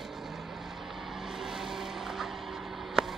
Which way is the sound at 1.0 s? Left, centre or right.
Centre.